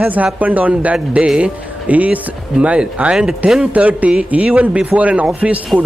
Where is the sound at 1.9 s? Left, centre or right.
Right.